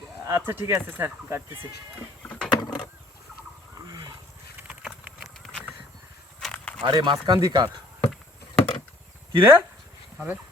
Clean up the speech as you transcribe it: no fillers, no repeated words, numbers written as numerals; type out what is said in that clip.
আচ্ছা ঠিক আছে স্যার, কাটতেছি। আরে মাঝখান দি কাট। কি রে? আরে।